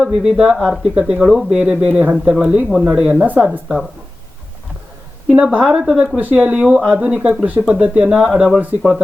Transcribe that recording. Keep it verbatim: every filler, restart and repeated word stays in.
ವಿವಿಧ ಆರ್ಥಿಕತೆಗಳು ಬೇರೆ ಬೇರೆ ಹಂತಗಳಲ್ಲಿ ಮುನ್ನಡೆಯನ್ನು ಸಾಧಿಸ್ತಾವೆ. ಇನ್ನು ಭಾರತದ ಕೃಷಿಯಲ್ಲಿಯೂ ಆಧುನಿಕ ಕೃಷಿ ಪದ್ಧತಿಯನ್ನು ಅಳವಡಿಸಿಕೊಳ್ತಕ್ಕಂಥ.